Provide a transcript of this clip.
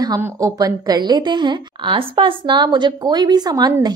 हम ओपन कर लेते हैं। आसपास ना मुझे कोई भी सामान नहीं।